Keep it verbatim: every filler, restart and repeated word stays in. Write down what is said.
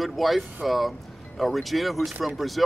Good wife, uh, uh, Regina, who's from Brazil.